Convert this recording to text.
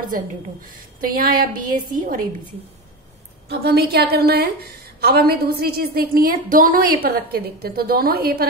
Generate हो। तो यहाँ आया BAC और ABC। अब हमें क्या करना है, अब हमें दूसरी चीज देखनी है, दोनों ए पर रख के देखते हैं। तो दोनों ए पर।